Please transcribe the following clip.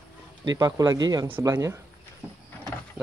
Dipaku lagi yang sebelahnya.